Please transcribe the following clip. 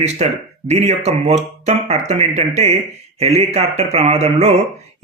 Minister. దీని యొక్క మొత్తం అర్థం ఏంటంటే హెలికాప్టర్ ప్రమాదంలో.